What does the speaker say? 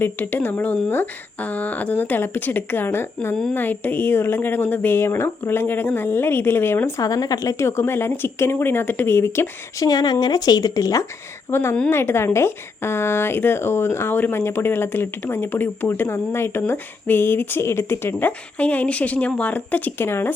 ഇട്ടിട്ട് നമ്മളൊന്ന് അതൊന്ന് തിളപ്പിച്ചെടുക്കുകയാണ്. നന്നായിട്ട് ഈ ഉരുളൻകിഴങ്ങൊന്ന് വേവണം. ഉരുളൻകിഴങ്ങ് നല്ല രീതിയിൽ വേവണം. സാധാരണ കട്ട്ലറ്റ് വെക്കുമ്പോൾ എല്ലാവരും ചിക്കനും കൂടി ഇതിനകത്തിട്ട് വേവിക്കും. പക്ഷെ ഞാൻ അങ്ങനെ ചെയ്തിട്ടില്ല. അപ്പോൾ നന്നായിട്ട് താണ്ടേ ഇത് ആ ഒരു മഞ്ഞപ്പൊടി വെള്ളത്തിലിട്ടിട്ട് മഞ്ഞപ്പൊടി ഉപ്പും ഇട്ട് നന്നായിട്ടൊന്ന് വേവിച്ച് എടുത്തിട്ടുണ്ട്. അതിന് ശേഷം ഞാൻ വറുത്ത ചിക്കനാണ്.